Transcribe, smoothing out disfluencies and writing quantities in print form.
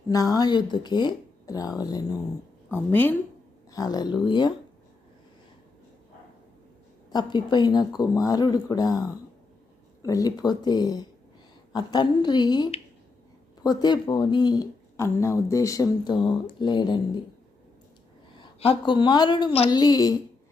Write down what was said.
నా యొద్దకే రావలెను. ఆమేన్, హల్లెలూయా. తప్పిపోయిన కుమారుడు కూడా వెళ్ళిపోతే ఆ తండ్రి పోతే పోని అన్న ఉద్దేశంతో లేడండి. ఆ కుమారుడు మళ్ళీ.